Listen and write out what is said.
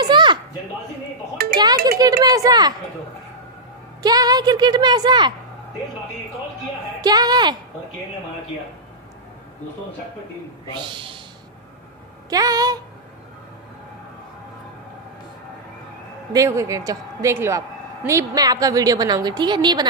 ऐसा क्या है क्रिकेट में? ऐसा क्या है क्रिकेट में? ऐसा क्या है? क्या है? देखो क्रिकेट, जाओ देख लो आप। नहीं मैं आपका वीडियो बनाऊंगी, ठीक है? नहीं बना।